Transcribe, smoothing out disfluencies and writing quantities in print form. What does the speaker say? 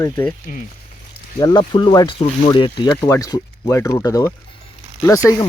ಐತೆ. ಎಲ್ಲ full white root ನೋಡಿ, ಎಷ್ಟು ಎಷ್ಟು ವೈಟ್ ರೂಟ್ ಅದಾವ. ಪ್ಲಸ್ ಈಗ.